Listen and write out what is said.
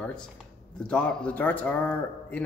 Darts. The darts are in.